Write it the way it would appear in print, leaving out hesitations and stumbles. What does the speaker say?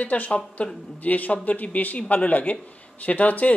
যে শব্দটি বেশি ভালো লাগে সেটা হচ্ছে।